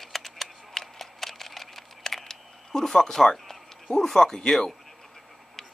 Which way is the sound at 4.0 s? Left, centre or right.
Centre.